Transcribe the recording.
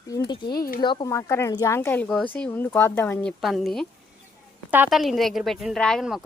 ఇంటికి. ఈ లోపు మా అక్క 2 జాంకాయలు కోసి ఉండి కోద్దామని చెప్పింది. తాతల ఇంటి దగ్గర పెట్టిన డ్రాగన్ మొక్క.